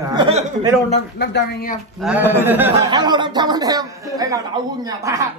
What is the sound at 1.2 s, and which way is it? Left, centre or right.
Speech, left.